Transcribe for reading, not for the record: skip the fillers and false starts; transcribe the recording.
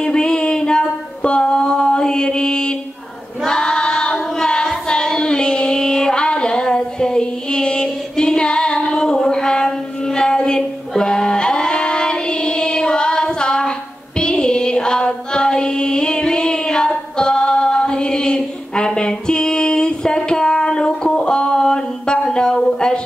الطاهرين. اللهم صل على سيدنا محمد وآله وصحبه الطيبين الطاهرين. Amantiisa kaanu ku oon baxnow.